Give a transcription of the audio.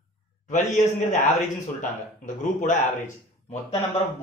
12 இயர்ஸ்ங்கிறது ஆவரேஜ்னு சொல்லிட்டாங்க. இந்த குரூப்போட ஆவரேஜ். மொத்த நம்பர் ஆஃப்.